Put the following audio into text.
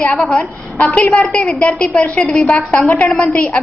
आवाहन अखिल भारतीय विद्यार्थी परिषद विभाग संघटन मंत्री.